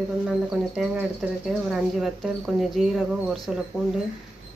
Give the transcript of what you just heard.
இதுக்கு வந்து நான் கொஞ்சம் தேங்காய் எடுத்துருக்கேன். ஒரு 5 வத்தல், கொஞ்சம் ஜீரகம், ஒரு சில பூண்டு.